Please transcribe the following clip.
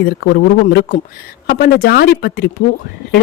இதற்கு ஒரு உருவம் இருக்கும். அப்ப அந்த ஜாதி பத்திரி பூ.